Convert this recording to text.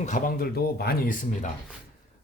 가방들도 많이 있습니다.